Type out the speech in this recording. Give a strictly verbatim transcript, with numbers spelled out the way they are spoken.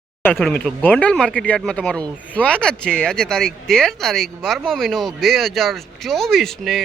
ખેડૂત મિત્રો, ગોંડલ માર્કેટ યાર્ડમાં તમારું સ્વાગત છે. આજે તારીખ તેર તારીખ બારમો મહિનો બે હજાર ચોવીસને.